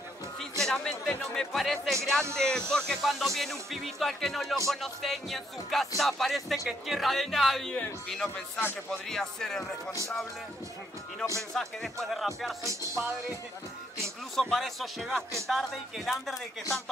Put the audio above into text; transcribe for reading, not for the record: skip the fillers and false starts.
Sinceramente no me parece grande, porque cuando viene un pibito al que no lo conoce ni en su casa, parece que es tierra de nadie. ¿Y no pensás que podría ser el responsable? ¿Y no pensás que después de rapear soy tu padre? Que incluso para eso llegaste tarde y que el under del que tanto